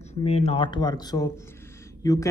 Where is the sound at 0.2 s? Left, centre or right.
Left.